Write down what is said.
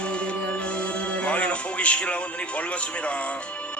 마귀는 포기시키려고 눈이 벌겋습니다.